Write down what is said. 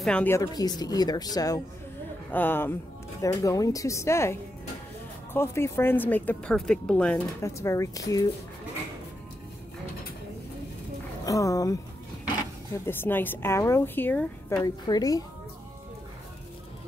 Found the other piece to either, so they're going to stay. Coffee friends make the perfect blend. That's very cute. We have this nice arrow here, very pretty.